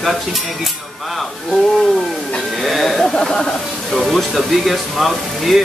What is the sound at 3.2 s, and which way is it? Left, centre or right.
Speech, centre.